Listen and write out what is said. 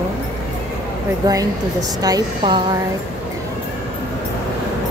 We're going to the Sky Park.